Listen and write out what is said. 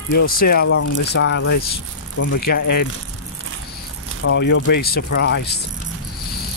You'll see how long this aisle is when we get in. Oh, you'll be surprised.